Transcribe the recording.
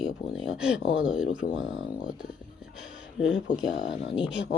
보내어 너희로 교만한 것들을 보게 하나니.